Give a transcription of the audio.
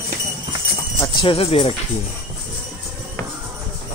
अच्छे से दे रखी है।